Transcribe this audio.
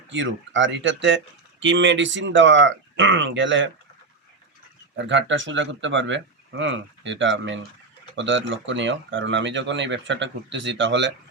কী রোগ আর এটাতে কি মেডিসিন দেওয়া গেলে তার ঘাটটা সোজা করতে পারবে। এটা মেন কথা লক্ষণীয়, কারণ আমি যখন এই ব্যবসাটা করতেছি তাহলে।